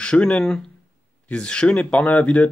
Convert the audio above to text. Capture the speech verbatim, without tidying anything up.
Schönen, dieses schöne Banner wieder.